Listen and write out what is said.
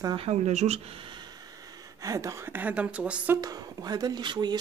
صراحة ولا جوج. هذا متوسط، وهذا اللي شوية.